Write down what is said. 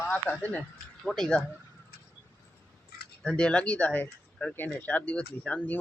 પાછા છે ને ચોટી જાહે, ધંધે લાગી જાહે, કારણ કે એને 4 દિવસની ચાંદની.